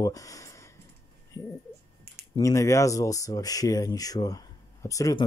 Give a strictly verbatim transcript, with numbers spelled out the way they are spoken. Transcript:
Не навязывался вообще ничего. Абсолютно.